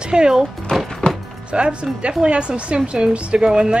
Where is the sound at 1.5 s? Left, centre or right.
Right.